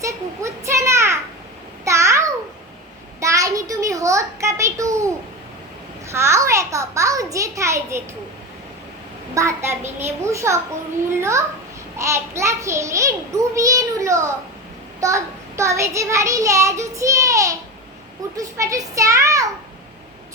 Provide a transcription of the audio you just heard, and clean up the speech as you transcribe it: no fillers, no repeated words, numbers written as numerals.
কুকুরছানা তাও ডাইনি তুমি হোত কাপেটু, খাও একা পাও যেথায় জেঠু। বাতাবি নেবু সকল মূল্য একলা খেলে ডুবিয়ে নুলো, তবে যে ভারী ল্যাজ উছিয়ে পুটুস পাটুস চাও।